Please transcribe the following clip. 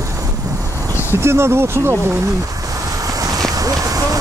И тебе надо вот сюда было.